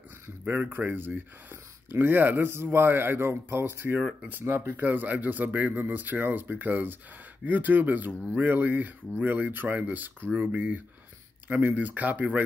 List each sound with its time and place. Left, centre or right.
0.5 s speech: right